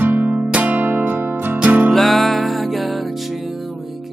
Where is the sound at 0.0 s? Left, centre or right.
Right.